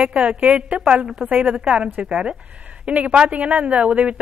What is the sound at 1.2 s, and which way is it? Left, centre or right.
Speech, right.